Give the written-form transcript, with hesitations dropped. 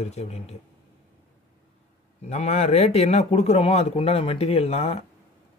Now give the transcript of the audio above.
அப்படின்ட்டு. நம்ம ரேட்டு என்ன கொடுக்குறோமோ அதுக்கு உண்டான மெட்டீரியல் தான்.